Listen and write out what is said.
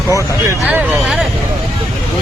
ཨོ་ད་རེས།